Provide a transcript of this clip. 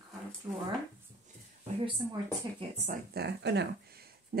Card drawer. Well, here's some more tickets like the, oh no.